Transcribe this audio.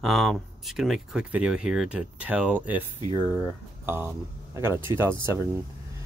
Just gonna make a quick video here to tell if your I got a 2007